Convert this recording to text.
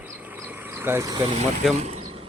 काही ठिकाणी मध्यम.